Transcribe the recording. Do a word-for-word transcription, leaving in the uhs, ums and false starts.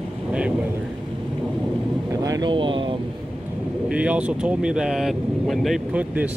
Mayweather. And I know um, he also told me that when they put this